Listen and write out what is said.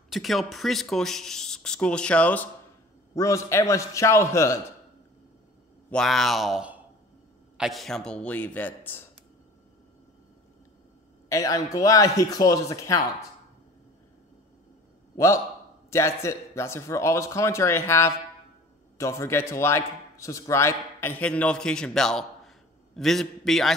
To kill preschool school shows ruins everyone's childhood. Wow. I can't believe it. And I'm glad he closed his account. Well, that's it. That's it for all this commentary I have. Don't forget to like, subscribe, and hit the notification bell. Visit me on